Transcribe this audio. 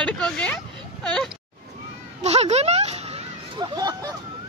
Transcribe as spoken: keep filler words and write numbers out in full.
लड़कों के। भागो ना।